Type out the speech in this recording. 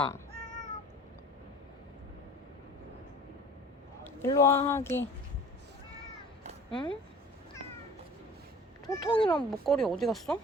일로 와, 하기. 응? 통통이랑 목걸이 어디 갔어?